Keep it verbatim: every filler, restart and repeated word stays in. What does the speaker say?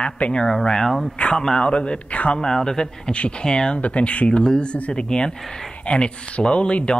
Slapping her around, come out of it, come out of it, and she can, but then she loses it again. And it's slowly dawning.